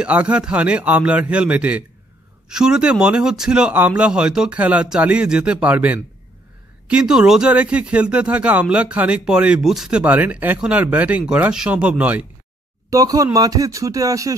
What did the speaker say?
আঘাত হানে আমলার হেলমেটে। শুরুতে মনে হচ্ছিল আমলা হয়তো খেলা চালিয়ে যেতে পারবেন, কিন্তু রোজা রেখে খেলতে থাকা আমলা খানিক পরেই বুঝতে পারেন এখন আর ব্যাটিং করা সম্ভব নয়। তখন মাঠে ছুটে আসে